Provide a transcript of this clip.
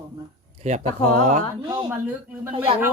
ขยับตะขอ มันเข้ามาลึกหรือมันไม่เข้า